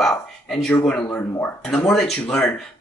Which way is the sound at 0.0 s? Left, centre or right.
Centre.